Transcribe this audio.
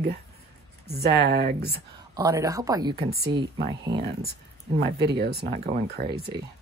zags on it. I hope you can see my hands and my video's not going crazy.